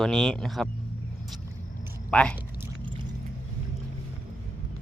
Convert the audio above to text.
ตัวนี้นะครับ ไป